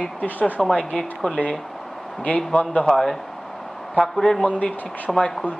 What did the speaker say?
নির্দিষ্ট সময় গেট খোলে, গেট বন্ধ হয়। ঠাকুরের মন্দির ঠিক সময় খুলতে।